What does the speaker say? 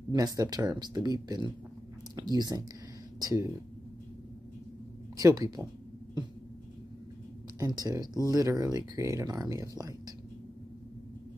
Messed up terms that we've been using to kill people and to literally create an army of light.